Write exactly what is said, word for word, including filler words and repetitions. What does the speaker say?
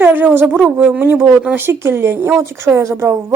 Я вже його заберу, бо мені було настільки лень. І от якщо я забрав.